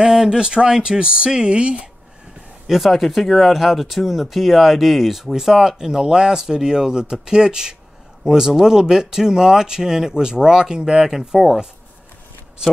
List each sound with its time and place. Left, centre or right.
0.0 s speech: centre
2.6 s speech: centre